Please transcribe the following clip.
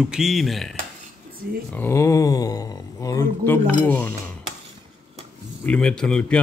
Zucchine. Sì. Oh, molto buono. Li metto nel piatto.